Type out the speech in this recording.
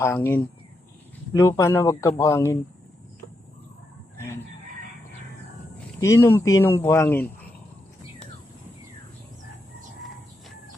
Buhangin. Lupa na magkabuhangin. Ayan. Pinong-pinong buhangin.